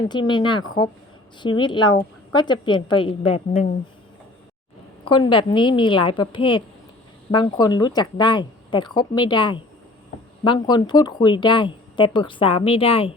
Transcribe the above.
ที่ไม่น่าคบ ชีวิตเราก็จะเปลี่ยนไปอีกแบบหนึ่ง คนแบบนี้มีหลายประเภท บางคนรู้จักได้แต่คบไม่ได้ บางคนพูดคุยได้แต่ปรึกษาไม่ได้